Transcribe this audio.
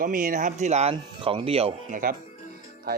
ก็มีนะครับที่ร้านของเดี่ยวนะครับ ใคร